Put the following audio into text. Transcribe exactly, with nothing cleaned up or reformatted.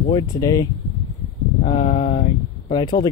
Wood today, uh, but I told the